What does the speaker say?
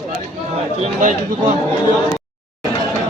ভাই কিছু।